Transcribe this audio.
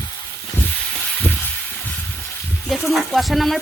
দেখুন কষানো আমার।